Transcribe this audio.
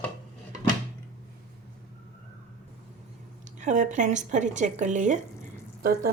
હવે ફ્રેન્ડ્સ, ફરી ચેક કરી લઈએ તો.